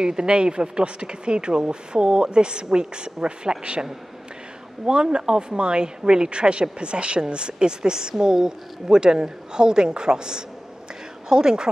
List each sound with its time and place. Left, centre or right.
0.0 s speech: right
4.8 s speech: right